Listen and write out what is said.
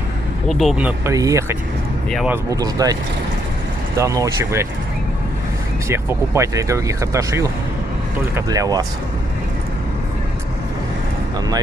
Удобно приехать. Я вас буду ждать до ночи, блядь. Всех покупателей других отошлю. Только для вас.